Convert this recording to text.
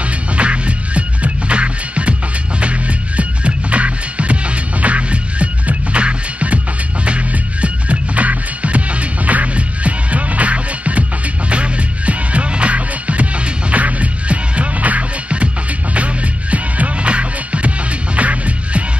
(no speech)